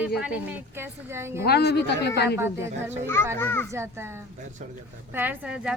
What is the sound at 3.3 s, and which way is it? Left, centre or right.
Speech, centre.